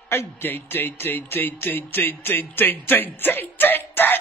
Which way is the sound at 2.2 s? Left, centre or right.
Left.